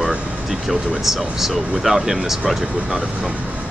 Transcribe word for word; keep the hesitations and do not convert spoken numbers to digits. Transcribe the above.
Deep Kyoto itself. So without him, this project would not have come.